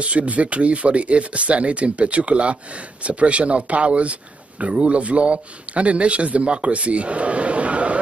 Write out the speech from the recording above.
Sweet victory for the 8th Senate in particular, separation of powers, the rule of law, and the nation's democracy.